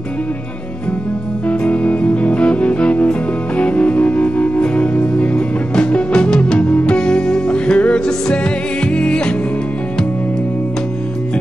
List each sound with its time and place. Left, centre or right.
1.5 s music: left